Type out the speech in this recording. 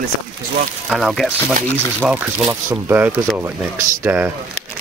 As well. And I'll get some of these as well, because we'll have some burgers over next.